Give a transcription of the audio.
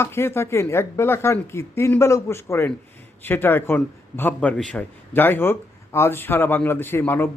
খেয়ে থাকেন, এক বেলা খান কি তিন বেলা উপোস করেন, সেটা এখন ভাববার বিষয়। যাই হোক, আজ সারা বাংলাদেশে মানব।